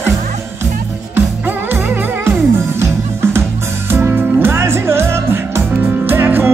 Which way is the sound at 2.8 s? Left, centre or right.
Right.